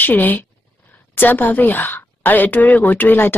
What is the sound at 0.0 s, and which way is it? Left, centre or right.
Speech, left.